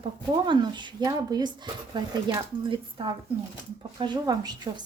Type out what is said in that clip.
Запаковано, що я боюсь, давайте я відставлю, ні, покажу вам, що.